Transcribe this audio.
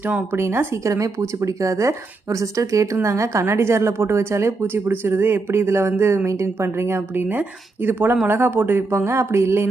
அப்படின்னா சீக்கிரமே பூச்சி பிடிக்காது. ஒரு சிஸ்டர் கேட்டிருந்தாங்க, கண்ணாடி ஜாரில் போட்டு வச்சாலே பூச்சி பிடிச்சிருது, எப்படி இதில் வந்து மெயின்டைன் பண்ணுறீங்க அப்படின்னு. இது போல் மிளகா போட்டு விற்பாங்க. அப்படி இல்லைன்னா.